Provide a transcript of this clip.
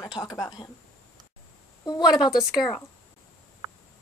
To talk about him. What about this girl?